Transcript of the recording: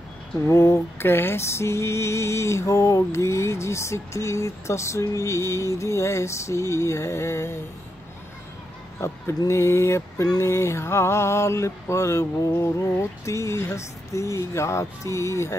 वो कैसी होगी जिसकी तस्वीर ऐसी है, अपने अपने हाल पर वो रोती हंसती गाती है।